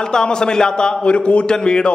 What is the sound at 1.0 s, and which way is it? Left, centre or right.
Speech, left.